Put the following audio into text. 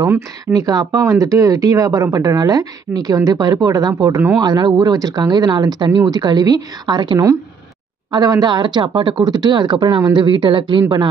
இன்றைக்கி அப்பா வந்துட்டு டீ வியாபாரம் பண்ணுறனால இன்றைக்கி வந்து பருப்பு வடை தான் போடணும். அதனால் ஊற வச்சுருக்காங்க. இதை 4-5 தண்ணி ஊற்றி கழுவி அரைக்கணும். அதை வந்து அரைச்சி அப்பாட்ட கொடுத்துட்டு அதுக்கப்புறம் நான் வந்து வீட்டெல்லாம் க்ளீன் பண்ண.